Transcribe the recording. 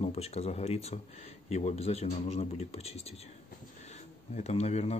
Кнопочка загорится, его обязательно нужно будет почистить. На этом, наверное,